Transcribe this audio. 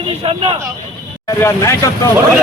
గారి నాయకత్వం.